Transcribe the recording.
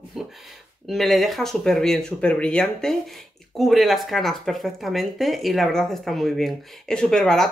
Me le deja súper bien, súper brillante, cubre las canas perfectamente y la verdad está muy bien. Es súper barato.